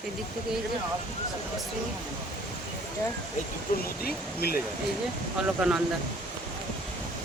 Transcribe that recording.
এদিক থেকে এই যে স্রোতস্বিনী, এই দুটো নদী মিলে যায়। এই যে অলকানন্দা।